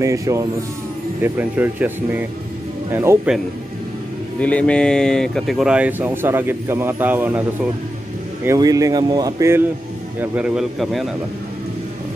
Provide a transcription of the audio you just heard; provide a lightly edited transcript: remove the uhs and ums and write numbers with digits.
Nations, different churches mi, and open. Dili mi categorize ang usa ra gid ka mga tawo na sa sud. Willing nga mo appeal, you are very welcome yan ba.